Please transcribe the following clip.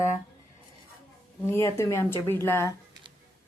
या तुम्ही आमच्या बीडला.